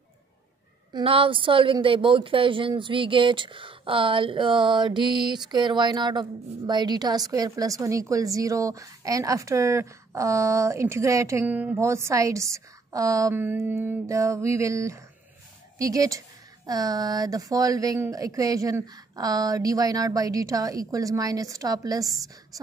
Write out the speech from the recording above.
Now solving the above equations, we get d square y naught by d tau square plus 1 equals 0, and after integrating both sides, we get the following equation: dy naught by d tau equals minus tau plus.